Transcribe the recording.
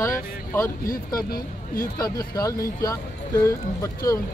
है और ईद का भी ख्याल नहीं किया कि बच्चे।